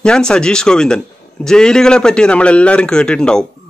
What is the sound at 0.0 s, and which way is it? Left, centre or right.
A man's voice, centre.